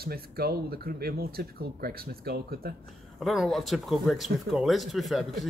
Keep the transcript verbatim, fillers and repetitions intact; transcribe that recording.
Smith goal. There couldn't be a more typical Greg Smith goal, could there? I don't know what a typical Greg Smith goal is, to be fair, because